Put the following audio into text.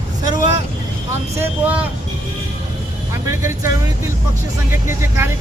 सर्व बामसेफ व आंबेडकरी चळवळीतील पक्ष संघटनेचे कार्य.